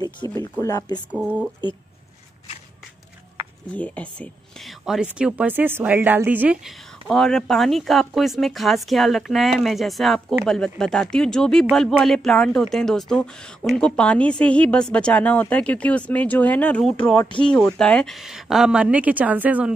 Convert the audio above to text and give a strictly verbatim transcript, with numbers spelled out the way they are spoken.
देखिए बिल्कुल आप इसको एक ये ऐसे, और इसके ऊपर से सॉइल डाल दीजिए। और पानी का आपको इसमें खास ख्याल रखना है। मैं जैसा आपको बल्ब बताती हूँ, जो भी बल्ब वाले प्लांट होते हैं दोस्तों, उनको पानी से ही बस बचाना होता है, क्योंकि उसमें जो है ना रूट रॉट ही होता है, आ, मरने के चांसेस उन।